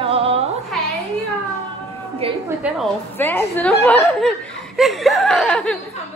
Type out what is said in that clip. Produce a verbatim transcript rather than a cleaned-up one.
Y'all. Hey y'all. Girl, you put that on fast in the.